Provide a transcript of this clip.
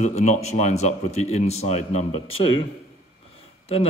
That the notch lines up with the inside number 2. Then